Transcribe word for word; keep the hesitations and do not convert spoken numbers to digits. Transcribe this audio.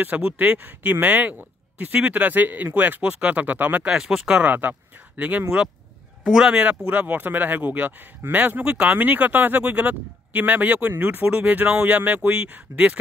सबूत थे कि मैं किसी भी तरह से इनको एक्सपोज कर सकता था, मैं एक्सपोज कर रहा था, लेकिन पूरा पूरा मेरा पूरा व्हाट्सएप मेरा हैक हो गया। मैं उसमें कोई काम ही नहीं करता हूँ ऐसा कोई गलत कि मैं भैया कोई न्यूड फोटो भेज रहा हूँ या मैं कोई देश के।